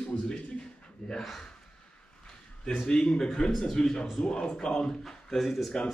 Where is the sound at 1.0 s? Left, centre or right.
Centre.